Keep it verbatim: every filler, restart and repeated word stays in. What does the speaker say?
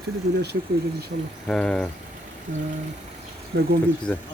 Şimdi buraya şey koyacağız inşallah. He, Ee, Begonvil. Çok güzel.